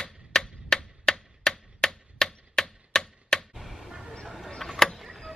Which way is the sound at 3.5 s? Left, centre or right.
Centre.